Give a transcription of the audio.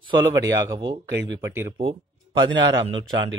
சொலவடையாகவோ கேள்விப்பட்டிருப்போம். 16ஆம் நூற்றாண்டில்.